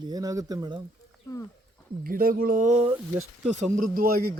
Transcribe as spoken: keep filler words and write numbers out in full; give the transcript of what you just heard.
ಏನಾಗುತ್ತೆ ಮೇಡಮ್, ಗಿಡಗಳು ಎಷ್ಟು ಸಮೃದ್ಧವಾಗಿ.